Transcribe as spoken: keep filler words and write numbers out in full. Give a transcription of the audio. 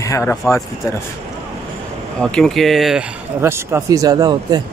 हैं अराफात की तरफ, क्योंकि रश काफ़ी ज़्यादा होता है।